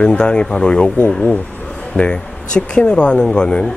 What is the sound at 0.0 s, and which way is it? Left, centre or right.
Speech, centre.